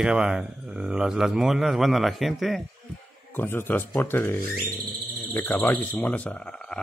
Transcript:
Llegaban las mulas, bueno, la gente con su transporte de caballos y mulas a